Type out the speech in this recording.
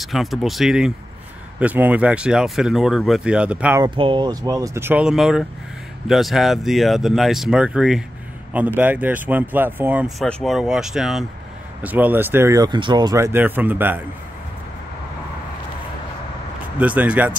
Comfortable seating. This one we've actually outfitted and ordered with the power pole as well as the trolling motor. It does have the nice Mercury on the back there, swim platform, freshwater washdown, as well as stereo controls right there from the back. This thing's got